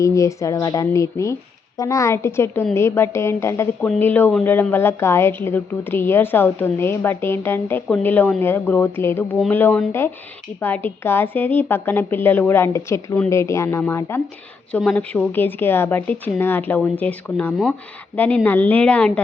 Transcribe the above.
Clean చేస్తాడు వాటన్నిటిని. పక్కన అరటి చెట్టు ఉంది. బట్ ఏంటంటే అది కుండీలో ఉండడం వల్ల కాయట్లేదు. 2-3 ఇయర్స్ అవుతుంది. బట్ ఏంటంటే కుండీలో ఉంది కదా, గ్రోత్ లేదు. భూమిలో ఉంటే ఈ పాటికి కాసేది, పక్కన పిల్లలు కూడా అంటే చెట్లు ఉండేటివి అన్నమాట. సో మనకు షోకేజ్కి కాబట్టి చిన్నగా అట్లా ఉంచేసుకున్నాము. దాన్ని నల్లేడ అంటారు.